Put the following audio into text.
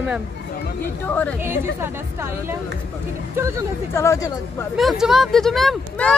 Ma'am. ये टोर है। ये जी साडा स्टाइल है। ठीक है, चलो चलो चलो चलो। मैम जवाब दे दो मैम।